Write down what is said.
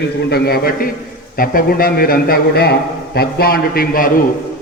కాబట్టి తప్పకుండా మీరంతా కూడా పద్మ అండ్ టీం వారు.